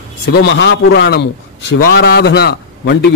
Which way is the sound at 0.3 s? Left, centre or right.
Left.